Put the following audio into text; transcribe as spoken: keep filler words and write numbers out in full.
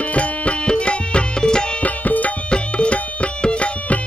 (no speech)